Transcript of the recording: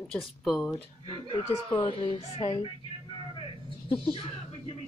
Just bored. You're just bored, Lucy.